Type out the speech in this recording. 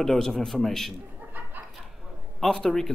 Dose of information. After